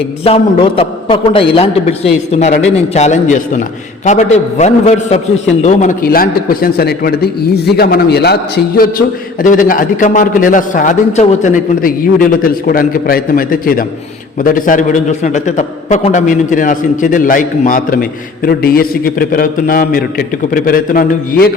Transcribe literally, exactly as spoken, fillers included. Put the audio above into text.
ఎగ్జామ్లో తప్పకుండా ఇలాంటి బిట్సే ఇస్తున్నారండి, నేను ఛాలెంజ్ చేస్తున్నా. కాబట్టి వన్ వర్డ్ సబ్స్టిట్యూషన్లో మనకి ఇలాంటి క్వశ్చన్స్ అనేటువంటిది ఈజీగా మనం ఎలా చెయ్యొచ్చు, అదేవిధంగా అధిక మార్కులు ఎలా సాధించవచ్చు అనేటువంటిది ఈ వీడియోలో తెలుసుకోవడానికి ప్రయత్నం అయితే చేద్దాం. మొదటిసారి వీడియోని చూసినట్లయితే తప్పకుండా మీ నుంచి నేను ఆశించేది లైక్ మాత్రమే. మీరు డిఎస్సికి ప్రిపేర్ అవుతున్నా, మీరు టెట్కు ప్రిపేర్ అవుతున్నా, నువ్వు ఏ